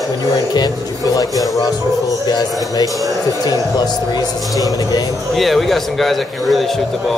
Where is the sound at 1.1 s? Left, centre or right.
Left.